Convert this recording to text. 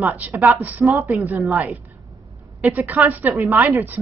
Much about the small things in life. It's a constant reminder to